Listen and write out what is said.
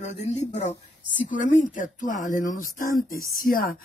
Del libro sicuramente attuale, nonostante sia